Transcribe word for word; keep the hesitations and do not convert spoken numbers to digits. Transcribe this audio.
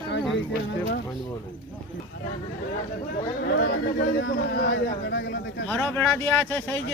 আরো বেড়া দেওয়া আছে সেই যে।